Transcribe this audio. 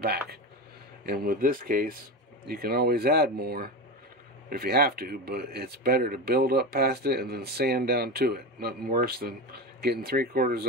Back. And with this case, you can always add more if you have to, but it's better to build up past it and then sand down to it. Nothing worse than getting 3/4